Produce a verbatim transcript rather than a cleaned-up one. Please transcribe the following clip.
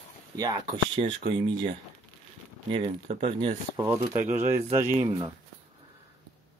Jakoś ciężko im idzie. Nie wiem, to pewnie z powodu tego, że jest za zimno.